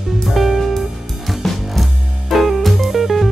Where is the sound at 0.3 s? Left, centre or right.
Centre.